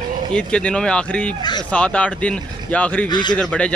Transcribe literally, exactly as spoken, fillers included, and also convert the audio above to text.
ईद के दिनों में आखिरी सात आठ दिन या आखिरी वीक इधर बड़े।